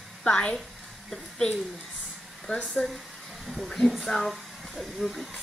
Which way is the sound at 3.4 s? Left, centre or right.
Centre.